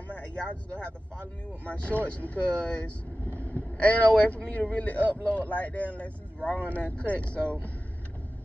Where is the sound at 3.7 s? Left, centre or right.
Left.